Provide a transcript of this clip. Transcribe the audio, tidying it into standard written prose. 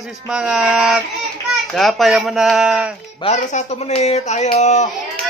Masih semangat. Siapa yang menang? Baru 1 menit, ayo.